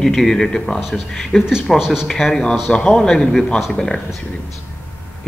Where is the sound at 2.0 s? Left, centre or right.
Centre.